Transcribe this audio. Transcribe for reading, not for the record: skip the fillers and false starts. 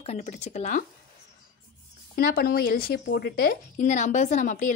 கண்டுபிடிச்சிக்கலாம். என்ன பண்ணுவோம், L shape போட்டுட்டு இந்த நம்பர்ஸை நம்ம அப்படியே.